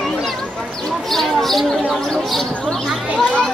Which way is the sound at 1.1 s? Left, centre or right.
Centre.